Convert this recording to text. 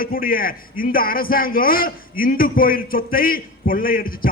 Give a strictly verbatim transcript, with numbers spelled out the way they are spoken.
கூடிய இந்த அரசாங்கம் இந்து கோயில் சொத்தை கொள்ளையடிச்சு.